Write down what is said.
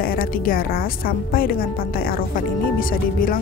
Daerah Tigaras sampai dengan Pantai Arofan ini bisa dibilang